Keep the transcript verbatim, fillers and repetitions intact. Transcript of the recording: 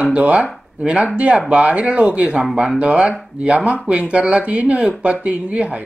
සම්බන්ධවත් වෙනත් දෙයක් බාහිර ලෝකයේ සම්බන්ධවත් යමක් වෙන් කරලා තියෙන්නේ ඔය උප්පත්ති ඉන්ද්‍රිය හය.